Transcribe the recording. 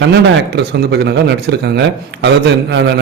Kannada actress வந்து பார்த்தீங்கன்னாக்கா நடிச்சிருக்காங்க. அதாவது